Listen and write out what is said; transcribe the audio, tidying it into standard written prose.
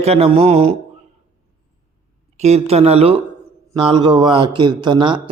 లేఖనము కీర్తనలు 4వ కీర్తన.